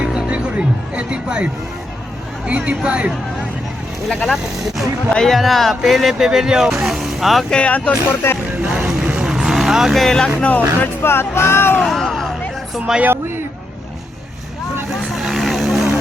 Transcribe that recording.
Category 85. 85. Ayan na, Philip Bibilio. Okay, Anton Cortez. Okay, Lacno, third spot. Wow! Sumayaw.